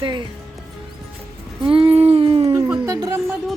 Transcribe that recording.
ते. फक्त ड्रम मध्ये.